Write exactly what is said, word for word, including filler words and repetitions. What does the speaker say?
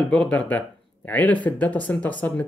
ال border ده عرف ال data center subnet.